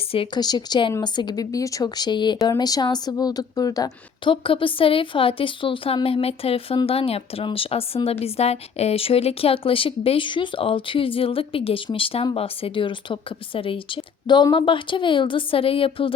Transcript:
Kaşıkçı elması gibi birçok şeyi görme şansı bulduk burada. Topkapı Sarayı Fatih Sultan Mehmet tarafından yaptırılmış. Aslında bizler şöyle ki yaklaşık 500-600 yıllık bir geçmişten bahsediyoruz Topkapı Sarayı için. Dolmabahçe ve Yıldız Sarayı yapıldı.